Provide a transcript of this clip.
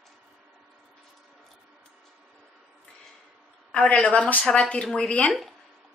Ahora lo vamos a batir muy bien.